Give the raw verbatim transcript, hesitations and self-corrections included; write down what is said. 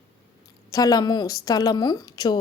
స్థలము స్థలము చోటు.